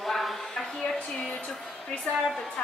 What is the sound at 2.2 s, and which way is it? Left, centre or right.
Speech, centre.